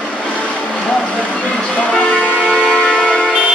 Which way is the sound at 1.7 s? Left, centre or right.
Left.